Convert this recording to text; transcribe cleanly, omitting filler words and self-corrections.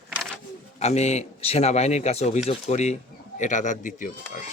আমি সেনাবাহিনীর কাছে অভিযোগ করি, এটা তার দ্বিতীয় ব্যাপার।